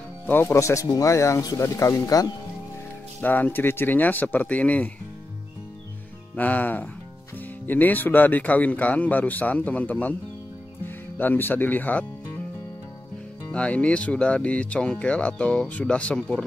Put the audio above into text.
Atau proses bunga yang sudah dikawinkan, dan ciri-cirinya seperti ini. Nah, ini sudah dikawinkan barusan teman-teman, dan bisa dilihat. Nah, ini sudah dicongkel atau sudah sempurna.